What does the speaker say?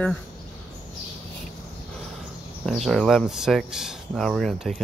There's our 11.6. Now we're going to take